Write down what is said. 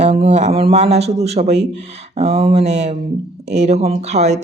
আমার মা না শুধু সবাই মানে এইরকম খাওয়াইতে।